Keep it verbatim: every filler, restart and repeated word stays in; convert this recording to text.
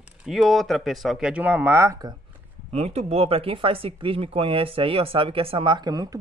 E outra, pessoal, que é de uma marca muito boa. Para quem faz ciclismo e conhece aí, ó, sabe que essa marca é muito